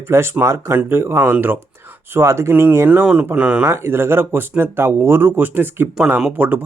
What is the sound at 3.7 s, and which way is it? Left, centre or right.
Speech, right.